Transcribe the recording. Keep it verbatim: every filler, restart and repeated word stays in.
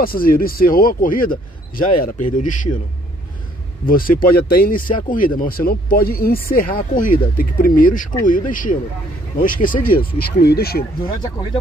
Passageiro encerrou a corrida, já era, perdeu o destino. Você pode até iniciar a corrida, mas você não pode encerrar a corrida. Tem que primeiro excluir o destino. Não esquecer disso, excluir o destino. Durante a corrida.